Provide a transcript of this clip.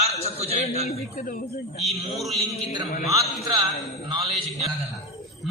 ಅರ್ಥಕ್ಕೂ joint ಆಗಬೇಕು. ಈ ಮೂರು ಲಿಂಕ್ ಇದ್ರೆ ಮಾತ್ರ ನಾಲೆಜ್, ಜ್ಞಾನ ಆಗಲ್ಲ.